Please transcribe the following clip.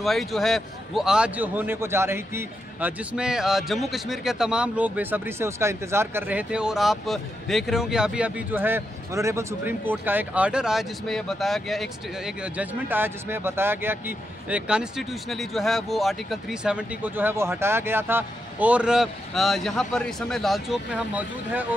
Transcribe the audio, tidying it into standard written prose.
सुनवाई जो है वो आज होने को जा रही थी, जिसमें जम्मू कश्मीर के तमाम लोग बेसब्री से उसका इंतज़ार कर रहे थे। और आप देख रहे होंगे अभी अभी जो है honourable supreme court का एक आर्डर आया जिसमें ये बताया गया, एक जजमेंट आया जिसमें बताया गया कि कॉन्स्टिट्यूशनली जो है वो आर्टिकल 370 को जो है वो हटाया गया था। और यहाँ पर इस समय लाल चौक में हम मौजूद हैं। और